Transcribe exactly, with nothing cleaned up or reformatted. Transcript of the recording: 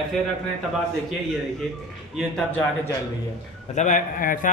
ऐसे रख रहे हैं तब आप देखिए, ये देखिए, ये तब जाके जल रही है। मतलब ऐसा।